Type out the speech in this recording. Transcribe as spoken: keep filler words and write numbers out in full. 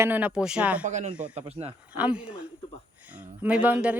Ano na po siya. Pag ganun po, tapos na. Um, Hindi naman, ito pa. May boundary.